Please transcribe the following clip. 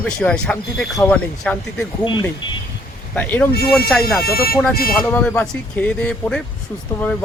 বেশি হয়, শান্তিতে খাওয়া নেই, শান্তিতে ঘুম নেই। তা এরম জীবন চাই না। যতক্ষণ আছি ভালোভাবে বাঁচি, খেয়ে দেয়ে পরে সুস্থভাবে।